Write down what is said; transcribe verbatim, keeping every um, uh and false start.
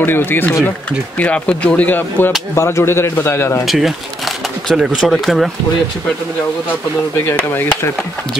जोड़ी होती है इसका मतलब जी जी ये आपको जोड़ी का पूरा बारह जोड़े का रेट बताया जा रहा है। ठीक है, चलिए कुछ और रखते हैं भैया। थोड़ी अच्छी पैटर्न में जाओगे तो आप पंद्रह रुपये की आइटम आएगी इस टाइप की। जी।